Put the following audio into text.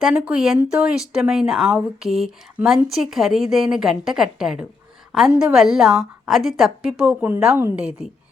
తనకు ఎంతో ఇష్టమైన ఆవుకి మంచి ఖరీదైన గంట కట్టాడు. అందువల్ల అది తప్పిపోకుండా ఉండేది.